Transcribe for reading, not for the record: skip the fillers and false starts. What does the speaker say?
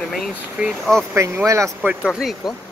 The main street of Peñuelas, Puerto Rico.